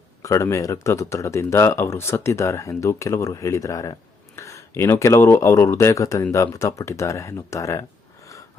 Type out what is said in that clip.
ಕಡಿಮೆ ರಕ್ತದೊತ್ತಡದಿಂದ ಅವರು ಸತ್ತಿದ್ದಾರೆ ಎಂದು ಕೆಲವರು ಹೇಳಿದ್ದಾರೆ. ಇನ್ನು ಕೆಲವರು ಅವರು ಹೃದಯಾಘಾತದಿಂದ ಮೃತಪಟ್ಟಿದ್ದಾರೆ ಎನ್ನುತ್ತಾರೆ.